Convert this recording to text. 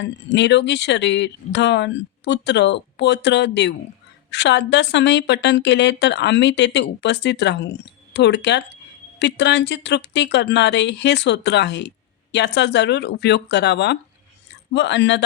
निरोगी शरीर, धन, पुत्र, पौत्र देवो. श्राद्धासमयी पठण केले तर आम्ही तेथे उपस्थित राहू. थोडक्यात पितरांची तृप्ती करणारे हे स्तोत्र आहे. याचा जरूर उपयोग करावा व अन्नदान.